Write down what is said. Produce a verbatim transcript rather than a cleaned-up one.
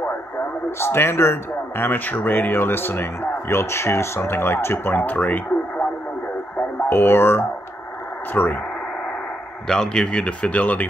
Standard amateur radio listening, you'll choose something like two point three or three. That'll give you the fidelity.